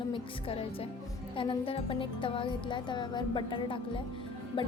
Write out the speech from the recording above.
Mix करायचं आहे. त्यानंतर आपण एक तवा घेतला आहे, तव्यावर बटर टाकलं आहे.